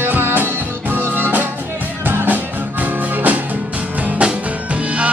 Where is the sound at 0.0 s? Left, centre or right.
Right.